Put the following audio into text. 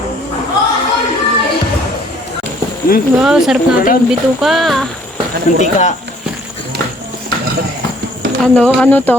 Wow, sarap natin bituka. Mantika. Ano to?